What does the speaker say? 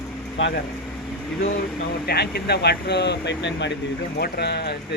Fogger. ಇದು ನಾವು ಟ್ಯಾಂಕಿಂದ water pipeline ಮಾಡಿದ್ದೀವಿ. ಇದು ಮೋಟ್ರ್.